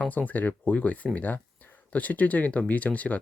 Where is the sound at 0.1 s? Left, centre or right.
Left.